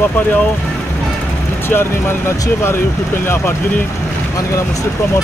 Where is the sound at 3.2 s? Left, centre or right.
Left.